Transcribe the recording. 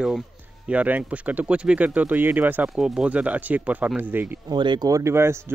हो या rank push करते हो, कुछ भी करते हो, तो ये डिवाइस आपको बहुत ज़्यादा अच्छी एक परफॉर्मेंस देगी। और एक और डिवाइस जो